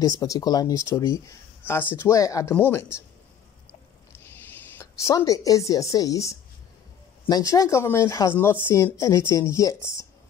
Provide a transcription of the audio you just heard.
This particular news story, as it were, at the moment. Sunday Ezea says, Nigerian government has not seen anything yet.